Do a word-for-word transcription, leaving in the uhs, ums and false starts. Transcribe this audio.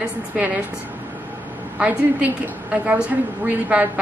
In Spanish. I didn't think, like, I was having really bad